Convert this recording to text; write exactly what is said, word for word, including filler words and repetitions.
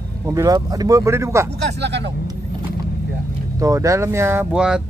Mobil apa? Boleh dibuka? Buka silakan dong. Ya. Tuh dalamnya buat.